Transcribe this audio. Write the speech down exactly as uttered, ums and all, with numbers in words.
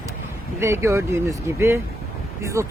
Ve gördüğünüz gibi yüz otuz.